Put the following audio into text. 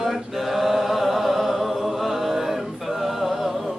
Now I'm found.